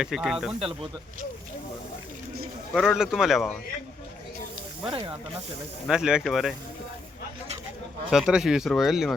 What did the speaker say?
Quintal. गुंठ्याला पोत. परवडलं का तुम्हाला या भावा? बरं आहे आता नसल्या. नसल्यापेक्षा बरं आहे. 1720 रुपये गेली मग.